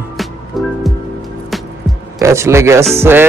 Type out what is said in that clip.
প্যাচ লেগে আছে।